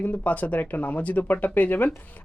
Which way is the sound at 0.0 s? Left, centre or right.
Left.